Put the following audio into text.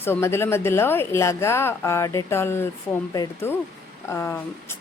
So మధ్యలో మధ్యలో ఇలాగా డెటాల్ ఫోమ్ పెడుతూ.